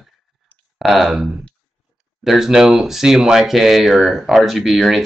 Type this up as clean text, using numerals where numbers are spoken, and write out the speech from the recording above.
There's no CMYK or RGB or anything.